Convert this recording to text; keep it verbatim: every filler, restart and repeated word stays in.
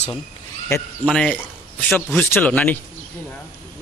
মানে সব হোস্টেল নানি?